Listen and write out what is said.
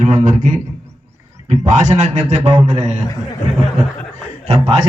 అందరికీ మీ భాష నాకు నేర్పితే బాగుందిలే. ఆ భాష.